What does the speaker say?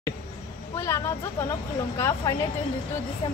Puila no jotono khulumkha, phainai 22 December.